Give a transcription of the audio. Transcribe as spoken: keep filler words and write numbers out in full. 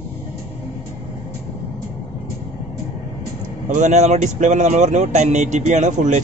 അപ്പോൾ തന്നെ നമ്മുടെ ഡിസ്പ്ലേ പറഞ്ഞാൽ നമ്മൾ പറഞ്ഞു ten eighty P ആണ്, ഫുൾ.